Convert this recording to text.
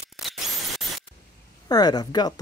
Alright, I've got the